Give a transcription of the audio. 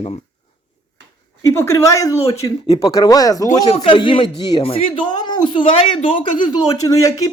І покриває злочин. І покриває злочин Докази. своїми діями. Свідомо усуває докази злочину, які